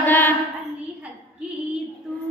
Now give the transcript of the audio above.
ಅಲ್ಲಿ ಹಕ್ಕಿ ಇತ್ತು.